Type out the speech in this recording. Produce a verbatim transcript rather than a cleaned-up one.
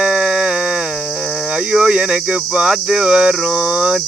ஐயோ எனக்கு பார்த்து வரும்.